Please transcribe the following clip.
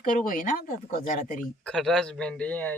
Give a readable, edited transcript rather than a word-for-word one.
करू होई ना आता तुका जरा तरी. खटास भेंडी.